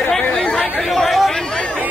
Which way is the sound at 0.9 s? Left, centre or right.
Centre.